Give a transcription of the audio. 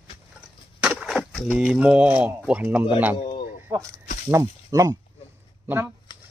Limo. Wah, 6 tenan. 6, 6. 6.